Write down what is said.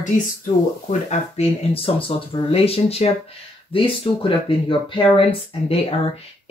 These two could have been in some sort of a relationship. These two could have been your parents, and they are